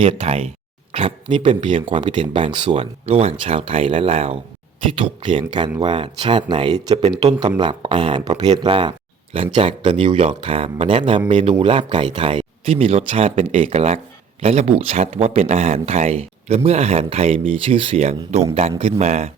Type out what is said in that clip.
ศไทย ครับนี่เป็นเพียงความคิดเห็นบางส่วนระหว่างชาวไทยและลาว ที่ถกเถียงกันว่าชาติไหนจะเป็นต้นตำรับอาหารประเภทลาบ หลังจาก The New York Times มาแนะนำเมนูลาบไก่ไทย ที่มีรสชาติเป็นเอกลักษณ์ และระบุชัดว่าเป็นอาหารไทย และเมื่ออาหารไทยมีชื่อเสียงโด่งดังขึ้นมา